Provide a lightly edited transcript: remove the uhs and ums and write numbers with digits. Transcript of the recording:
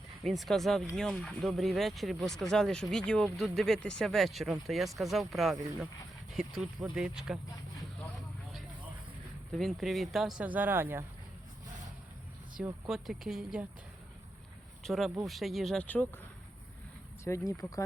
Він сказав днем добрий вечір, бо сказали, що відео будуть дивитися вечором, то я сказав правильно. І тут водичка. То він привітався зарання. Всього котики їдять. Вчора був ще їжачок, сьогодні поки.